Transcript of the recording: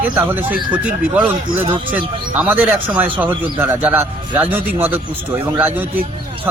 তাহলে সেই ক্ষতির বিবরণ তুলে ধরছেন আমাদের এক সময় সহযোদ্ধারা, যারা রাজনৈতিক মদতপুষ্ট এবং রাজনৈতিক।